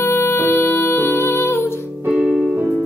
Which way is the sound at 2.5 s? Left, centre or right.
Centre.